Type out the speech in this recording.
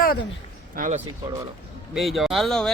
તમે. હાલો, શીખવાડો. હાલો, બે જાઓ. હાલો.